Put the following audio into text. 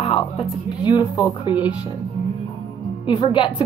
Wow, that's a beautiful creation. You forget to